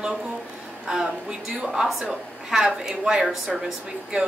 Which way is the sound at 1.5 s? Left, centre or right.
Centre.